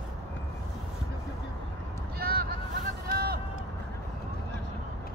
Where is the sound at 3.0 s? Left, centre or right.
Right.